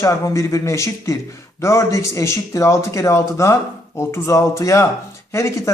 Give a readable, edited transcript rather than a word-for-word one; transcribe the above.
Çarpımı birbirine eşittir. 4x eşittir 6 kere 6'dan 36'ya. Her iki